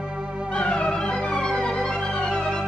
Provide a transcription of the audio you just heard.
(no speech)